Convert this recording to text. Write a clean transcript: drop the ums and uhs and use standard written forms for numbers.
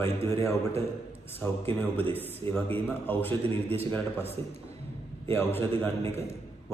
වෛද්‍යවරයා ඔබට සෞඛ්‍යමය උපදෙස්, ඒ වගේම ඖෂධ නිර්දේශ කරාට පස්සේ ඒ ඖෂධ ගන්න එක.